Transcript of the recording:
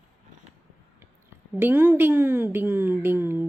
Ding ding ding ding.